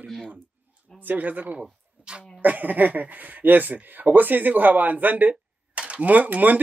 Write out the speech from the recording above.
Buri muntu sicyo bishatse kuvuga. Yes, ubwo sinzi ngo habanza nde mu.